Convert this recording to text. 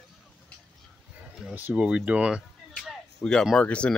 Let's see what we're doing. We got Marcus in the